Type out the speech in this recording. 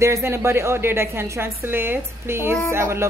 There's anybody out there that can translate, please, I would love.